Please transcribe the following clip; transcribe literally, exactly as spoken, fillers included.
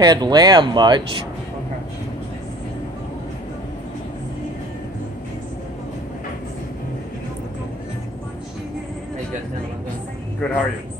Had lamb much. Okay. How you guys gentlemen doing? Good, how are you?